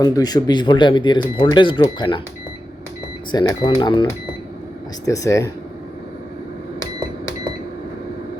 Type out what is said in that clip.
220 ভোল্টে আমি দিয়ে রেখেছি, ভোল্টেজ ড্রপ খায় না, বুঝছেন? এখন আমরা আসতেছে।